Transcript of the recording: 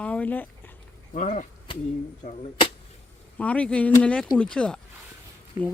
രാവിലെ മാറി കഴിഞ്ഞ് ഇന്നലെ കുളിച്ചതാ.